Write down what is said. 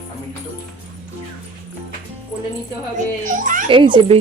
কোলে নিতে হবে। এই যে।